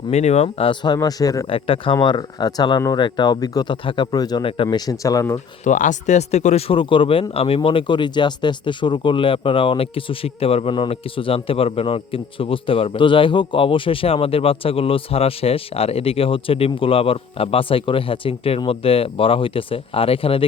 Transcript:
Minimum 6 মাসের একটা খামার চালানোর একটা অভিজ্ঞতা থাকা প্রয়োজন, একটা মেশিন চালানোর। তো আস্তে আস্তে করে শুরু করবেন। আমি মনে করি যে আস্তে আস্তে শুরু করলে আপনারা অনেক কিছু শিখতে পারবেন, অনেক কিছু জানতে পারবেন, অনেক কিছু বুঝতে পারবেন। তো যাই হোক, অবশেষে আমাদের বাচ্চাগুলো ছাড়া শেষ। আর এদিকে হচ্ছে ডিমগুলো আবার বাছাই করে হ্যাচিং ট্রের মধ্যে ভরা হইতেছে। আর এখানে।